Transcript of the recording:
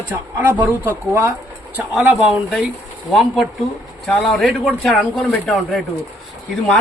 చాలా బరువు తక్కువ, చాలా బాగుంటాయి. వాంపట్టు చాలా రేటు కూడా చాలా అనుకూలం పెట్టాము రేటు ఇది.